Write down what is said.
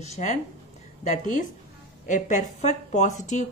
That is, a perfect positive